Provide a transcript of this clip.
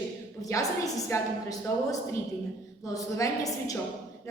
Пов'язаний зі святом Христового Стрітення, благословення свічок.